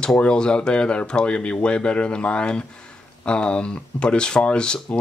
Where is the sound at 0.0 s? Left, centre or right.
Centre.